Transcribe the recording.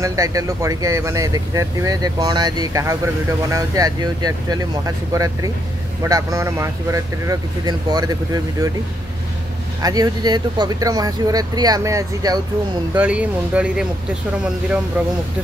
ଟାଇଟଲରୁ ପଢ଼ିକି ମାନେ ଦେଖିସାରିଥିବେ ଯେ କ'ଣ ଆଜି କାହା ଉପରେ ଭିଡ଼ିଓ ବନାହେଉଛି। ଆଜି ହେଉଛି ଆକ୍ଚୁଆଲି ମହାଶିବରାତ୍ରି, ବଟ୍ ଆପଣମାନେ ମହାଶିବରାତ୍ରିର କିଛି ଦିନ ପରେ ଦେଖୁଥିବେ ଭିଡ଼ିଓଟି। ଆଜି ହେଉଛି ଯେହେତୁ ପବିତ୍ର ମହାଶିବରାତ୍ରି, ଆମେ ଆଜି ଯାଉଛୁ ମୁଣ୍ଡଳି। ମୁଣ୍ଡଳିରେ ମୁକ୍ତେଶ୍ୱର ମନ୍ଦିର, ପ୍ରଭୁ।